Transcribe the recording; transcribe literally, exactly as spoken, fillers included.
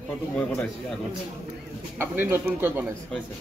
এশটো মই বনাইছোঁ আগত। আপুনি নতুনকৈ বনাইছে? হয় ছাৰ।